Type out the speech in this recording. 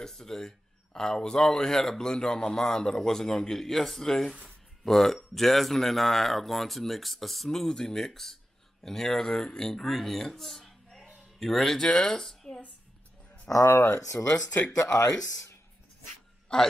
Yesterday, I was already had a blender on my mind, but I wasn't going to get it yesterday. But Jasmine and I are going to mix a smoothie mix. And here are the ingredients. You ready, Jazz? Yes. All right, so let's take the ice. I